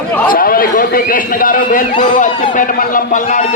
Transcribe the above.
చావలి గోపీకృష్ణ గారు, వేల్పూరు, అచ్చంపేట మండలం, పల్నాడు.